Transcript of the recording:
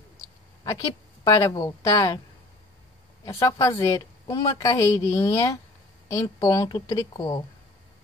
Aqui, para voltar, é só fazer uma carreirinha em ponto tricô.